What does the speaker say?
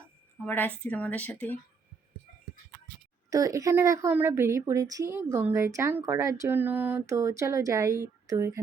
আবার আসছি তোমাদের সাথে। তো এখানে দেখো আমরা বেরিয়ে পড়েছি গঙ্গায় চান করার জন্য। তো চলো যাই। তো এখানে।